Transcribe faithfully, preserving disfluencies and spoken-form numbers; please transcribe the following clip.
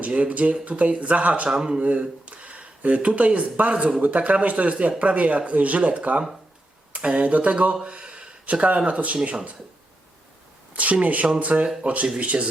Gdzie tutaj zahaczam. Y, y, Tutaj jest bardzo w ogóle, ta krawędź to jest jak, prawie jak żyletka. E, Do tego czekałem na to trzy miesiące. Trzy miesiące oczywiście z